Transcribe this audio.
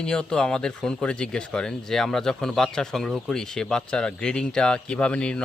নিয়ত আমাদের ফোন করে জিজ্ঞেস করেন যে আমরা যখন বাচ্চা সংগ্রহ করি সে বাচ্চার গ্রেডিংটা কিভাবে নির্ণয়।